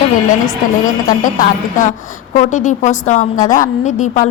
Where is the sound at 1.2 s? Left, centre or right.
Left.